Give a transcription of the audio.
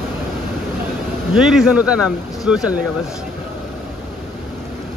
यही रीज़न होता है मैम स्लो चलने का बस।